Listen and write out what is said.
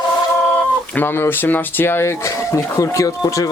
Mamy 18 jajek, niech kurki odpoczywają.